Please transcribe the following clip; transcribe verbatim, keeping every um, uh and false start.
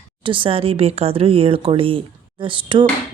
ಎಷ್ಟು ಸಾರಿ ಬೇಕಾದರೂ ಹೇಳ್ಕೊಳ್ಳಿ. ಆದಷ್ಟು.